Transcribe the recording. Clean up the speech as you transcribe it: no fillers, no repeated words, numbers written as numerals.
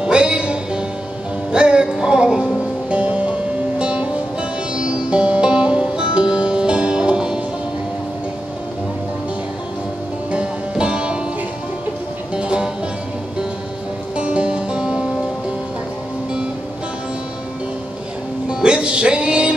Waiting back home. With shame.